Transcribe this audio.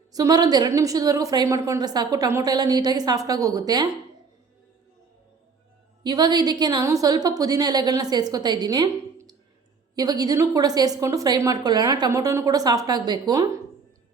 ಸುಮಾರು ಒಂದು 2 ನಿಮಿಷದವರೆಗೂ ಫ್ರೈ ಮಾಡ್ಕೊಂಡ್ರೆ ಸಾಕು, ಟೊಮೊಟೊ ಎಲ್ಲ ನೀಟಾಗಿ ಸಾಫ್ಟಾಗಿ ಹೋಗುತ್ತೆ. ಇವಾಗ ಇದಕ್ಕೆ ನಾನು ಸ್ವಲ್ಪ ಪುದೀನ ಎಲೆಗಳನ್ನ ಸೇರಿಸ್ಕೊತಾ ಇದ್ದೀನಿ. ಇವಾಗ ಇದನ್ನು ಕೂಡ ಸೇರಿಸ್ಕೊಂಡು ಫ್ರೈ ಮಾಡ್ಕೊಳ್ಳೋಣ. ಟೊಮೊಟೊನೂ ಕೂಡ ಸಾಫ್ಟ್ ಆಗಬೇಕು.